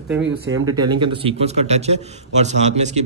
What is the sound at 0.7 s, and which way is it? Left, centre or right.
A man's voice, centre.